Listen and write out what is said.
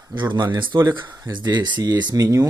Журнальный столик. Здесь есть меню.